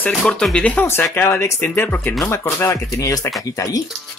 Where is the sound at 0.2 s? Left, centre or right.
Centre.